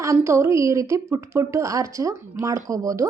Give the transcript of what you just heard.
ಅಂಥವ್ರು ಈ ರೀತಿ ಪುಟ್ಟ ಪುಟ್ಟ ಆರ್ಚ್ ಮಾಡ್ಕೋಬೋದು.